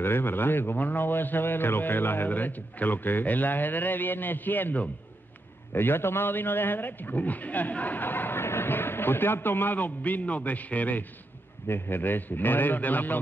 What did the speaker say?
Ajedrez, ¿verdad? Sí, ¿cómo no voy a saber ¿Qué es lo que es el ajedrez? ¿Qué es lo que es? El ajedrez viene siendo... Yo he tomado vino de ajedrez, chico. Usted ha tomado vino de Jerez. De Jerez. No Jerez de la es lo.